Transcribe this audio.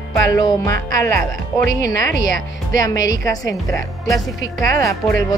Paloma alada, originaria de América Central, clasificada por el